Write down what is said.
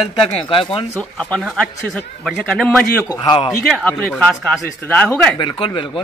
तक है, काय कौन? सो अपन अच्छे से बढ़िया करने मजे को। हाँ, हाँ, ठीक है, अपने खास खास रिश्तेदार हो गए। बिल्कुल, बिल्कुल।